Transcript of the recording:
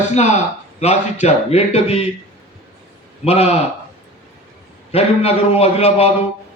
ప్రశ్న రాసిచ్చారు. ఏంటది? మన కరీంనగరు, ఆదిలాబాదు,